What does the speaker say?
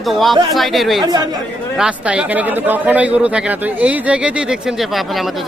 Of সাইডে রয়েছে রাস্তায়, এখানে কিন্তু কখনোই গরু থাকে না। তো এই জায়গাতেই দেখছেন যে পা ফেলা আমাদের।